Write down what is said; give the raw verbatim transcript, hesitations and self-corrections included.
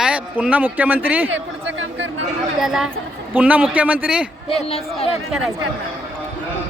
काय पुन्हा मुख्यमंत्री? पुढचं काम करणार. आपल्याला पुन्हा मुख्यमंत्री. तेच करायचं.